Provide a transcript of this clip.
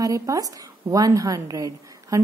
हमारे पास 100।